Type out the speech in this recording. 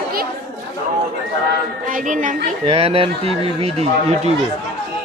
আইডির নাম কি? NNTV BD ইউটিউবে।